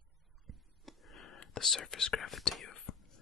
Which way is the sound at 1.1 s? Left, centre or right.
Left.